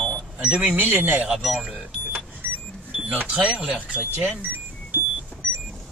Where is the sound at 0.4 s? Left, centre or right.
Right.